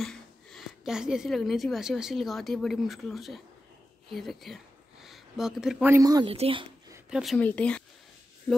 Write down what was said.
जैसी जैसी लगनी थी वैसी वैसी लगा दी बड़ी मुश्किलों से। ये देखें, बाकी फिर पानी मार लेते हैं, फिर आपसे मिलते हैं।